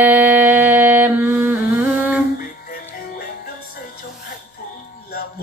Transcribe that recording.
Em.